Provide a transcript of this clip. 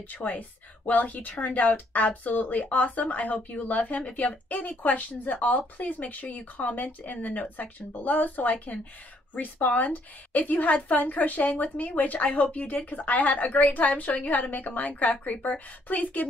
Choice. Well, he turned out absolutely awesome. I hope you love him. If you have any questions at all, please make sure you comment in the note section below so I can respond. If you had fun crocheting with me, which I hope you did because I had a great time showing you how to make a Minecraft creeper, please give